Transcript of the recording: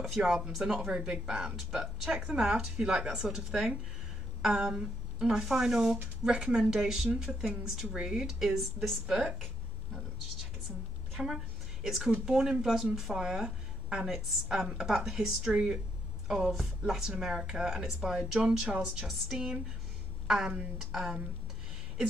A few albums. They're not a very big band, but check them out if you like that sort of thing. My final recommendation for things to read is this book. Let me just check it's on camera. It's called Born in Blood and Fire, and it's about the history of Latin America, and it's by John Charles Chasteen, and it's